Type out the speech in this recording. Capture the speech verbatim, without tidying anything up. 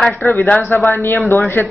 महाराष्ट्र विधानसभा नियम दोनशे.